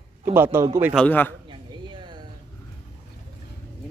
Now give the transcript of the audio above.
Cái bờ tường của biệt thự hả?